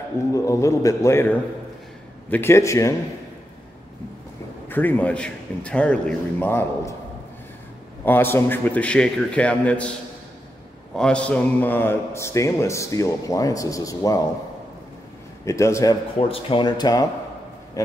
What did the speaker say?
A little bit later. The kitchen, pretty much entirely remodeled. Awesome with the shaker cabinets. Awesome stainless steel appliances as well. It does have quartz countertop.